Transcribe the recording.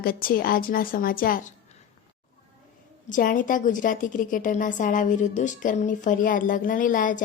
સ્વાગત છે. આજના સમાચાર. જાણીતા ગુજરાતી ક્રિકેટરના સાળા વિરુદ્ધ દુષ્કર્મની ફરિયાદ. લગ્નની લાલચ.